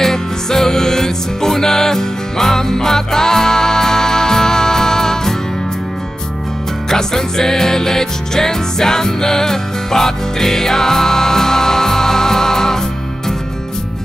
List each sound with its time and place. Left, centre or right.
0.0 s music: centre
6.9 s music: centre